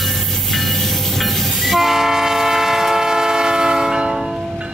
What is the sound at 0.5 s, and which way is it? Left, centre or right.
Train, centre.